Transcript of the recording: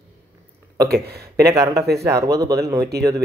Okay, പിന്നെ current അഫയേഴ്സിൽ 60 മുതൽ 120.